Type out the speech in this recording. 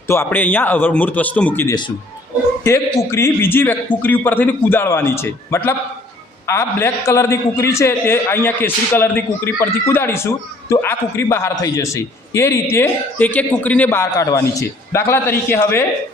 તો આપણે અહીંયા મૂર્ત વસ્તુ મૂકી દઈશું. એક કુકરી બીજી કુકરી ઉપરથી કુદાડવાની છે. મતલબ આ બ્લેક કલરની કુકરી છે તે અહીંયા કેસરી કલરની કુકરી પરથી કુદાડીશું તો આ કુકરી બહાર થઈ જશે. એ રીતે એક એક કુકરીને બહાર કાઢવાની છે. દાખલા તરીકે હવે.